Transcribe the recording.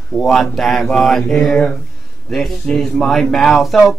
What have I here? This is my mouth. Oh.